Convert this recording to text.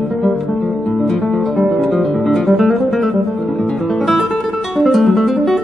(no speech)